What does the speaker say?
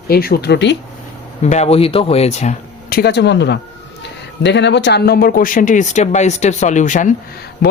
এই সূত্রটি ব্যবহৃত হয়েছে। ঠিক আছে বন্ধুরা, দেখে নেব 4 নম্বর কোশ্চেনটির step by step solution.